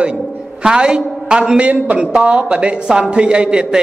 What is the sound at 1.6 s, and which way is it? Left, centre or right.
A woman's voice, right.